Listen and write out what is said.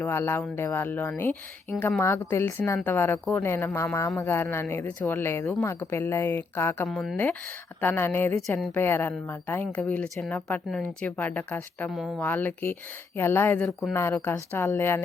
అలా ఉండేవాళ్ళు అని. ఇంకా మాకు తెలిసినంత వరకు నేను మా మామగారిని అనేది చూడలేదు. మాకు పెళ్ళి కాకముందే తను అనేది చనిపోయారనమాట. ఇంకా వీళ్ళు చిన్నప్పటి నుంచి పడ్డ కష్టము, వాళ్ళకి ఎలా ఎదుర్కొన్నారు కష్టాల్ని.